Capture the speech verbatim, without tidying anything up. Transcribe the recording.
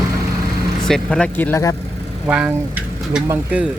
เสร็จภารกิจแล้วครับ วางหลุมบังเกอร์